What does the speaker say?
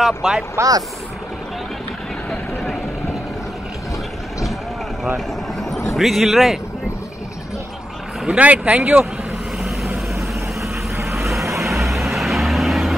Bypass bridge hill रहे. Good night, thank you.